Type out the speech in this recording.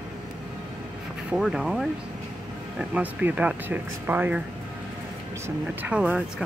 For $4? It must be about to expire. There's some Nutella. It's got